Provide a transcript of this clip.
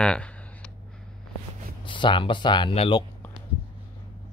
สามประสานนรก